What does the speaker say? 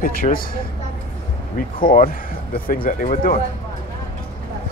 Pictures record the things that they were doing.